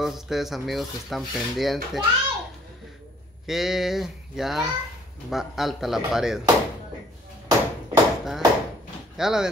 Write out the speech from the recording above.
Todos ustedes, amigos, que están pendientes, que ya va alta la pared. Está. Ya la